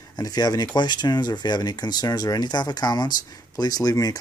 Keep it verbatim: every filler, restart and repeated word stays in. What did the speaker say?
And if you have any questions or if you have any concerns or any type of comments, please leave me a